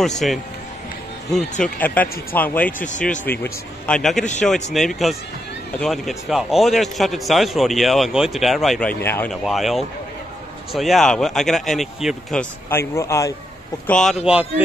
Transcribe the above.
Person who took Adventure Time way too seriously, which I'm not gonna show its name because I don't want to get spelled. Oh, there's Chocolate Science Rodeo. I'm going to that ride right now in a while. So yeah, I'm gonna end it here because I forgot what.